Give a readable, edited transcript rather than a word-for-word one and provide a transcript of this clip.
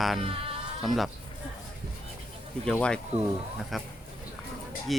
านสำหรับ ที่จะไหว้ครูนะครับ